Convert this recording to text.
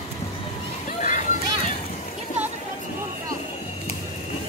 Give the other folks one.